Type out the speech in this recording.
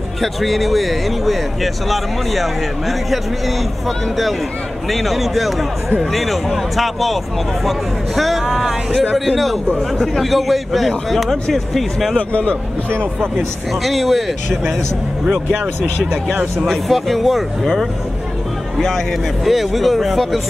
Catch me anywhere, anywhere. Yeah, it's a lot of money out here, man. You can catch me any fucking deli. Nino. Any deli. Nino, top off, motherfucker. Huh? You already know. We go way back, man. Yo, let me see his piece, man. Look, look, look. This ain't no fucking anywhere shit, man. It's real Garrison shit, that Garrison life. It fucking work. You heard? We out here, man. Yeah, we go to the fucking